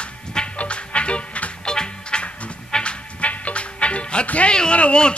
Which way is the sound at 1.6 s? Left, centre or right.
Left.